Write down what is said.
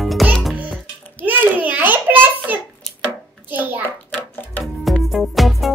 നന്നായി പ്രസ് ചെയ്യാം.